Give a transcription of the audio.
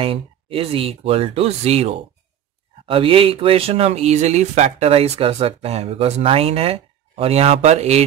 Is equal to 0। अब ये equation हम इजीली फैक्टराइज कर सकते हैं because 9 है और यहाँ पर 8।